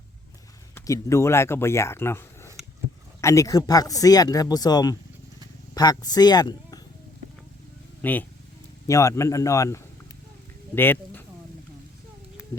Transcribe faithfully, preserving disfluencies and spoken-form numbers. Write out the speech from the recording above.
กินดูอะไรก็บ่อยากเนาะ อันนี้คือผักเสี้ยนท่านผู้ชม ผักเสี้ยน นี่ ยอดมันอ่อนๆ เด็ด